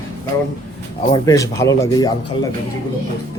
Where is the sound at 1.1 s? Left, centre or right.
Centre.